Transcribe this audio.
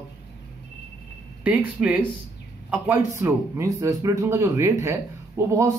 Takes place a quite slow, means respiration का जो rate है वो बहुत।